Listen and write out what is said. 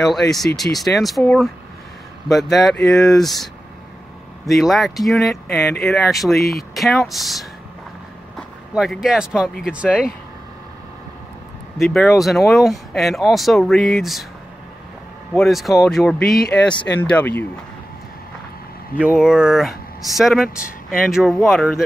LACT stands for, but that is the LACT unit, and it actually counts like a gas pump, you could say, the barrels in oil, and also reads what is called your BS and W, your sediment and your water that